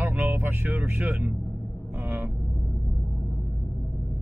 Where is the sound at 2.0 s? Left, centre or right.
Right.